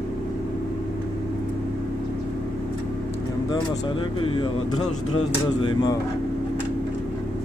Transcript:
همدا مسالې کوي، هغه درز درز درز دی ما.